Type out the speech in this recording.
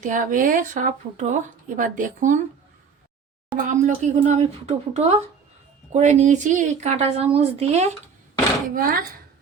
হবে সব ফুটো। এবার দেখুন আমলকিগুলো আমি ফুটো ফুটো করে নিয়েছি এই কাঁটা চামচ দিয়ে। এবার।